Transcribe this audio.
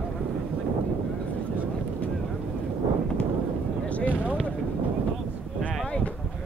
Nee.